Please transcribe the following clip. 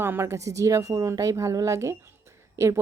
আমার কাছে জিরা ফোড়নটাই ভালো লাগে। এরপর।